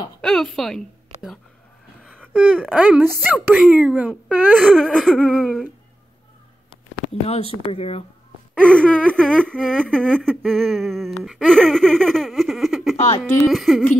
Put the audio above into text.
Oh, fine. I'm a superhero. You're not a superhero. Ah, dude. Can